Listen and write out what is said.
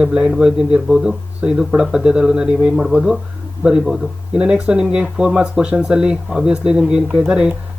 Blind ಬಾಯ್ದಿಂದ ಇರ್ಬೋದು. So ಇದು ಕೂಡ ಪದ್ಯದೊಳಗೆ ನೀವು ಏನು ಮಾಡ್ಬೋದು, ಬರಿಬೋದು. ಇನ್ನು ನೆಕ್ಸ್ಟ್ ನಿಮಗೆ 4 ಮಾರ್ಕ್ಸ್ ಕ್ವಶನ್ಸಲ್ಲಿ ಆಬ್ವಿಯಸ್ಲಿ ನಿಮ್ಗೆ ಏನು ಕೇಳಿದ್ದಾರೆ?